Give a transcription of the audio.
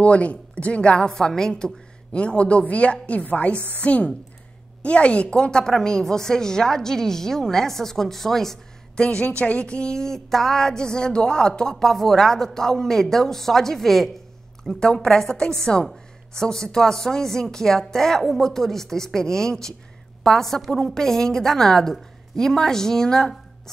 De engarrafamento em rodovia e vai sim. E aí, conta pra mim, você já dirigiu nessas condições? Tem gente aí que tá dizendo, ó, tô apavorada, tô um medão só de ver. Então presta atenção. São situações em que até o motorista experiente passa por um perrengue danado. Imagina.